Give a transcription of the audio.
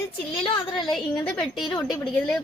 ചില്ലിൽ മാത്രമല്ല, ഇങ്ങനത്തെ പെട്ടിയിൽ ഒട്ടി പിടിക്കും. ഇതിൽ.